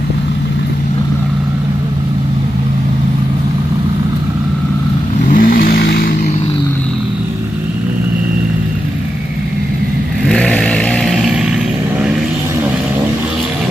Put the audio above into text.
(no speech)